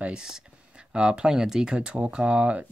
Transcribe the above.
base. Playing a Decode Talker.